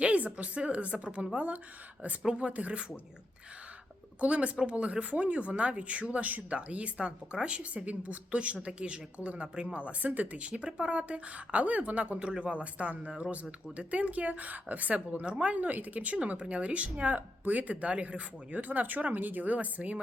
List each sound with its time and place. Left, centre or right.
0.0 s speech: right
2.5 s speech: right
4.2 s speech: right
14.9 s speech: right
16.1 s speech: right